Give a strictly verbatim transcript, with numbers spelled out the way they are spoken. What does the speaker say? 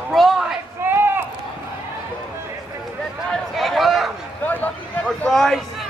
Right! Go, Fraser.